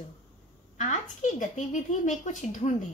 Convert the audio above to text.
आज की गतिविधि में कुछ ढूंढें।